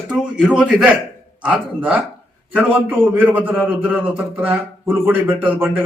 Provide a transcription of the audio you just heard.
ಇರುವುದಿದೆ. ಆದ್ರಿಂದ ಕೆಲವಂತೂ ವೀರಭದ್ರ ರುದ್ರರ ತರ್ತರ ಹುಲುಕುಡಿ ಬೆಟ್ಟದ ಬಂಡೆ.